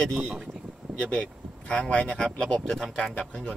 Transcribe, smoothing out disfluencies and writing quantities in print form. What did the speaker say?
ดีอย่าเบรกค้างไว้นะครับ ระบบจะทำการดับเครื่องยนต์